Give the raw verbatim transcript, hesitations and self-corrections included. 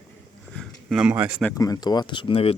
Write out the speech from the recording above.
Намагаюсь не коментувати, щоб не від.